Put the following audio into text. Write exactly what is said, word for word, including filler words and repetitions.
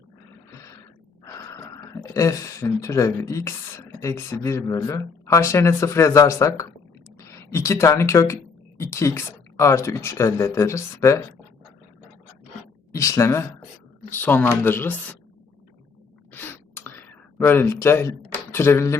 F'in türevi x eksi bir bölü h yerine sıfır yazarsak iki tane kök iki x artı üç elde ederiz ve işlemi sonlandırırız. Böylelikle türevin.